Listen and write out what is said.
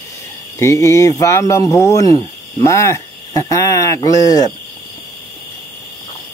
ทีอีฟาร์มลำพูนมา ฮากเลือด